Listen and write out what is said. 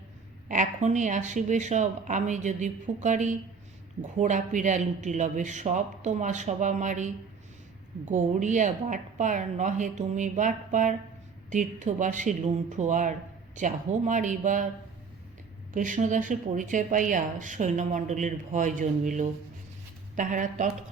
এখনই আসিবে সব আমি যদি ফুকারি, ঘোড়া পীড়া লুটি লবে সব তোমা সবা মারি। গৌড়িয়া বাটপার নহে তুমি বাটপার, তীর্থবাসী লুণ্ঠ আর চাহ মারিবার। কৃষ্ণদাসের পরিচয় পাইয়া সৈন্যমণ্ডলীর ভয় জন্মিল। তাহারা।